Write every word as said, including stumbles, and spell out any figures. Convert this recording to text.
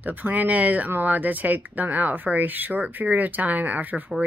The plan is I'm allowed to take them out for a short period of time after four.